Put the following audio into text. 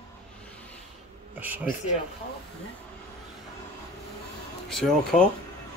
See our car? See our car?